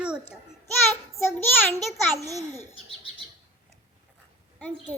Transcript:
होतं. त्या सगळी अंडी काढलेली. आणि.